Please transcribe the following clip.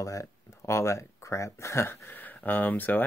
all that crap. So.